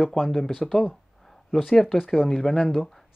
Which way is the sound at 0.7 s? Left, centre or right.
Centre.